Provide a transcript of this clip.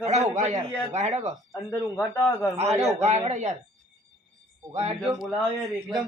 હેડો ઉઘા યાર, ઉઘા હેડો કે. અંદર ઊંઘાતા હોય ઘરમાં યાર હા, હેડો ઉઘા તમે. હેડો યાર. ઉઘા હેડજો. બીજા બોલાવો યાર, એકલા.